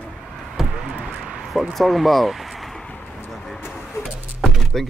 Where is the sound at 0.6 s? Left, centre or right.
Centre.